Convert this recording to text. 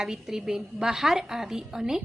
સાવિત્રીબેન બહાર આવી અને.